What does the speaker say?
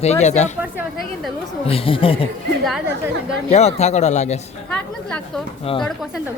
થઈ ગયા હતા. પરસેવો થઈ ગઈ ને તો લૂસું. દાદર છે ગરમી. કેવા થાકડો લાગે છે? થાક નથી લાગતો. હા. તડકો છે ને તો.